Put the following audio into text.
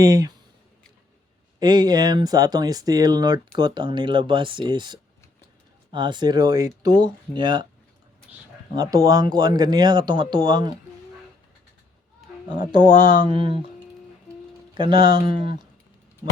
AM sa atong STL Northcote, ang nilabas is 082 nya. Ang atoang kuan ganiha katong atoang kanang.